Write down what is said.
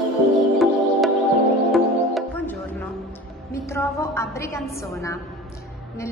Buongiorno, mi trovo a Breganzona, nel